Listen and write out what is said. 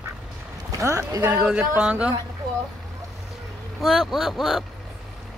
Oh, you're gonna go get Bongo? Whoop, whoop, whoop.